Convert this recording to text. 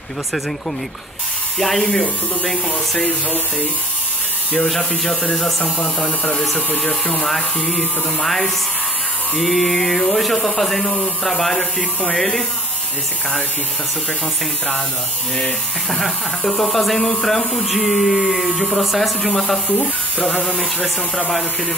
E vocês vêm comigo. E aí, meu, tudo bem com vocês? Voltei. Eu já pedi autorização pro Antônio para ver se eu podia filmar aqui e tudo mais. E hoje eu tô fazendo um trabalho aqui com ele. Esse cara aqui que tá super concentrado, ó. É. Eu tô fazendo um trampo de um processo de uma tatu. Provavelmente vai ser um trabalho que ele